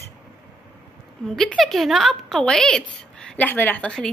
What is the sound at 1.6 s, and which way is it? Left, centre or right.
Speech, centre.